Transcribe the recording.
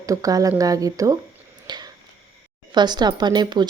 10:15 ಹಂಗಾಗಿತ್ತು. First ಅಪ್ಪನೇ ಪೂಜೆ.